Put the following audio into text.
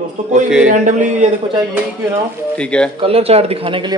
दोस्तों कोई भी रैंडमली ये देखो, चाहे यही क्यों ना हो, ठीक है, कलर चार्ट दिखाने के लिए।